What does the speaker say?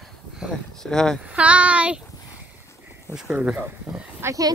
Hi, say hi. Hi. Where's Carter? I can't.